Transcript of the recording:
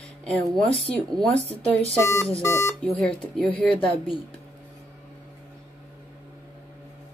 And once the 30 seconds is up, you'll hear that beep.